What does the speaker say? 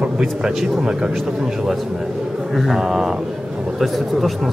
быть прочитано как что-то нежелательное. Вот, то есть это то, что